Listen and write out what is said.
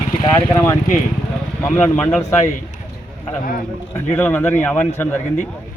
ఈ కార్యక్రమానికి మమ్మల్ని మండల స్థాయి లీడర్లందరినీ ఆహ్వానించడం జరిగింది.